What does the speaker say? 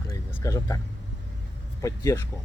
Украине, скажем так, в поддержку.